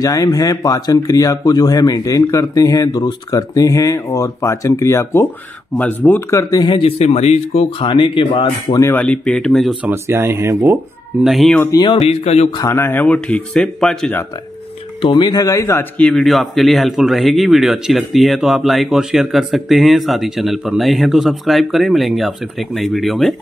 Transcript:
Enzyme है पाचन क्रिया को जो है मेंटेन करते हैं, दुरुस्त करते हैं और पाचन क्रिया को मजबूत करते हैं, जिससे मरीज को खाने के बाद होने वाली पेट में जो समस्याएं हैं वो नहीं होती हैं और मरीज का जो खाना है वो ठीक से पच जाता है। तो उम्मीद है गाइज आज की ये वीडियो आपके लिए हेल्पफुल रहेगी। वीडियो अच्छी लगती है तो आप लाइक और शेयर कर सकते हैं, साथ ही चैनल पर नए हैं तो सब्सक्राइब करें। मिलेंगे आपसे फिर एक नई वीडियो में।